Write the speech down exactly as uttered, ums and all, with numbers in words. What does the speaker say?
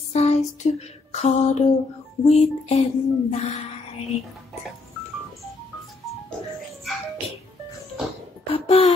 Size to cuddle with at night. Okay. Bye bye.